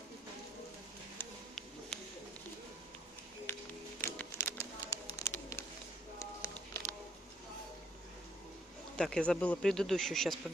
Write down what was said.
Так, я забыла предыдущую, сейчас.